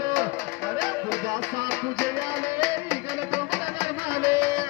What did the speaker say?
అరే బురద సాపు చేయాలి, ఈగలతో మన ధర్మాలే.